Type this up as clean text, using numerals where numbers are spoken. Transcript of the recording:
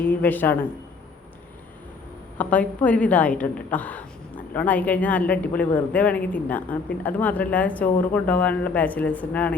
വിഷമാണ്. അപ്പോൾ ഇപ്പോൾ ഒരു വിധമായിട്ടുണ്ട് കേട്ടോ. നല്ലോണം ആയിക്കഴിഞ്ഞാൽ നല്ല അടിപൊളി, വെറുതെ വേണമെങ്കിൽ തിന്നാം. പിന്നെ അത് മാത്രമല്ല, ചോറ് കൊണ്ടുപോകാനുള്ള ബാച്ചിലേഴ്സിനാണെങ്കിൽ.